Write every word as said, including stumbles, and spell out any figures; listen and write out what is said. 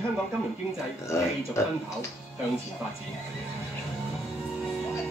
香港金融經濟繼續奔跑向前發展。